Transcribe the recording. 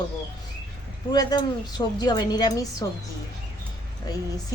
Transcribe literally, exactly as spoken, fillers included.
পুরো একদম সবজি হবে, নিরামিষ সবজি। ওই।